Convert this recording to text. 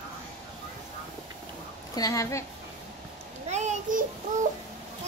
Can I have it?